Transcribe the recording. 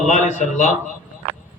আলাইহি সাল্লাম।